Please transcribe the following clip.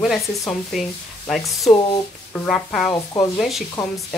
When I say something like soap, wrapper, of course, when she comes